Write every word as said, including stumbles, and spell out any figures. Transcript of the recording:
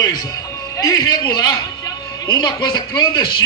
Coisa irregular, uma coisa clandestina.